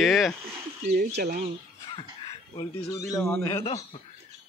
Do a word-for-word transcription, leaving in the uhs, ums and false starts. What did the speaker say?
ए चलाऊं। उल्टी सूधी लगा दे तो।